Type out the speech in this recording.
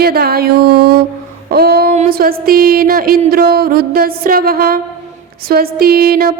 यदायु. ॐ स्वस्ति न इंद्रो वृद्धस्रवः, स्वस्ति न.